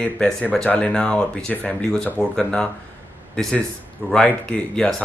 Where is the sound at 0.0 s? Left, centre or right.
Centre.